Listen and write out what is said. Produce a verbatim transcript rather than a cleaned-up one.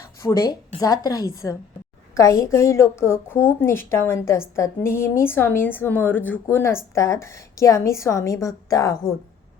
पुढे जात राहायचं. काही काही लोक खूप निष्ठावंत असतात, नेहमी स्वामींसमोर झुकून असतात की आम्ही स्वामी भक्त आहोत.